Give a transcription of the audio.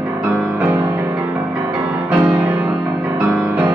(no speech)